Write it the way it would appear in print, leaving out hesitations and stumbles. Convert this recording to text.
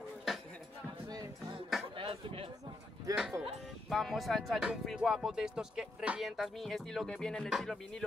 Tiempo. Vamos a echar un free guapo de estos que revientas. Mi estilo que viene en el estilo vinilo.